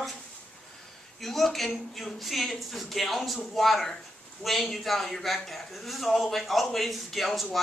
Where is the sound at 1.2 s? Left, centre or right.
Centre.